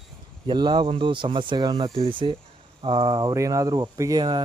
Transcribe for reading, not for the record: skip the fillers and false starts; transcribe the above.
ಎಲ್ಲ ಒಂದು ಸಮಸ್ಯೆಗಳನ್ನು ತಿಳಿಸಿ, ಅವರೇನಾದರೂ ಒಪ್ಪಿಗೆ.